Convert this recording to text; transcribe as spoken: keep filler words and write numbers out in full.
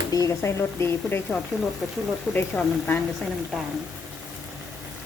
ดีก็ใส่รสดี ผู้ใดชอบชูรสก็ชูรสผู้ใดชอบน้ำตาลก็ใส่น้ำตาล